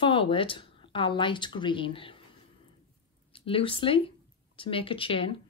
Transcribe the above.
Forward our light green loosely to make a chain.